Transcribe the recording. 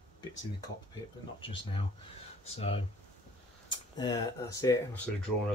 Bits in the cockpit, but not just now. So yeah, that's it. And I've sort of drawn a